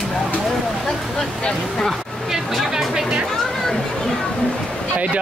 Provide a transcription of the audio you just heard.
Look, look. You guys put your back right there. Hey,